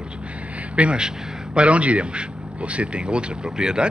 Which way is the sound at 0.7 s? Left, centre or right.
Right.